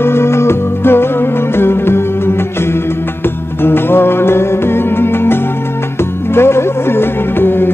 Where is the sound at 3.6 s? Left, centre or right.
Left.